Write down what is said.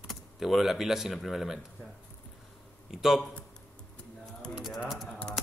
Te vuelve la pila sin el primer elemento. Y top. Pila A.